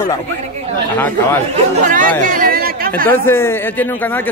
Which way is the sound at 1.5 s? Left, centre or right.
Right.